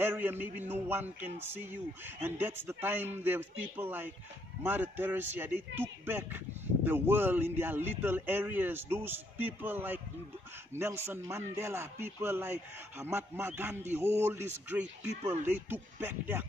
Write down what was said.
Area, maybe no one can see you. And that's the time there's people like Mother Teresa, they took back the world in their little areas. Those people like Nelson Mandela, people like Mahatma Gandhi, all these great people, they took back their